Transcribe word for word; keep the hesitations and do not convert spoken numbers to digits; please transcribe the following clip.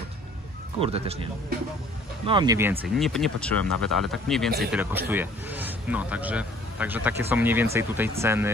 Kurde, też nie wiem. No mniej więcej, nie, nie patrzyłem nawet, ale tak mniej więcej tyle kosztuje. No, także, także takie są mniej więcej tutaj ceny.